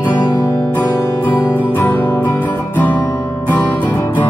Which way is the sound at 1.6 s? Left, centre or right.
Left.